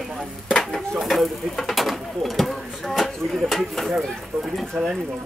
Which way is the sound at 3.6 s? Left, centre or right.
Centre.